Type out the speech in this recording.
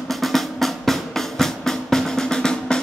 (no speech)